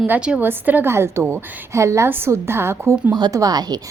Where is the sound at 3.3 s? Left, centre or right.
Right.